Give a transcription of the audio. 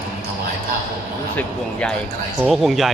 รู้สึกห่วงใย โอ้ห่วงใย